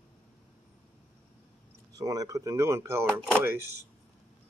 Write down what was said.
So when I put the new impeller in place,